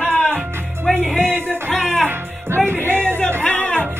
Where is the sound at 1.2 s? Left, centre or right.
Right.